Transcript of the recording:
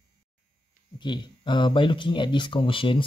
Okay, by looking at these conversions,